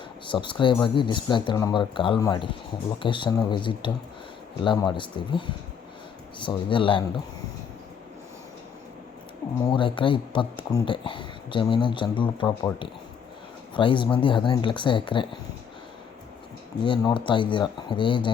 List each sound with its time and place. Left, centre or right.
0.3 s speech: centre
9.6 s speech: centre
16.8 s speech: centre